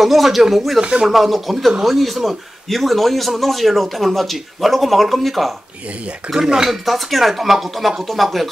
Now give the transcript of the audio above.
농사 지으면 위에다 댐을 막아놓고 밑에 논이 있으면 이북에 논이 있으면 농사 지으려고 댐을 막지 말라고 막을 겁니까? 예, 예. 그러면 5개나 또 막고 또 막고 또 막고 해.